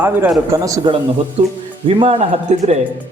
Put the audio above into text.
ಸಾವಿರಾರು ಕನಸುಗಳನ್ನು ಹೊತ್ತು ವಿಮಾನ ಹತ್ತಿದ್ರೆ.